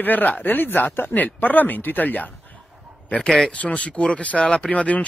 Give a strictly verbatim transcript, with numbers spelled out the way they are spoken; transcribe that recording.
Verrà realizzata nel Parlamento italiano. Perché sono sicuro che sarà la prima denunciata?